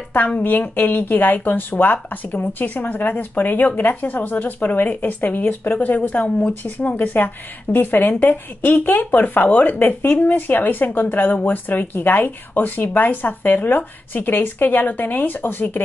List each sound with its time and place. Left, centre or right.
0.4 s speech: left
7.7 s speech: left